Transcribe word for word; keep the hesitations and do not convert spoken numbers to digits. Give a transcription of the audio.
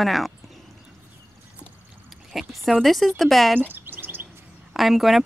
Out. Okay, so this is the bed I'm going to